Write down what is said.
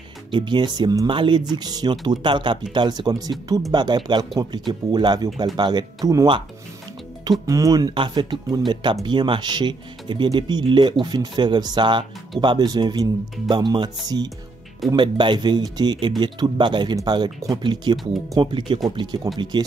Ebyen se malediksyon total kapital, se kòmsi tout bagay pral konplike pou ou, lavi w pral parèt tou nwa. Tout moun, afè tout moun mèt ta byen mache, ebyen depi lè ou fin fè rèv sa, ou pa bezwen vin ban manti, ou mèt bay verite, ebyen tout bagay vin parèt konplike pou ou, konplike, konplike, konplike.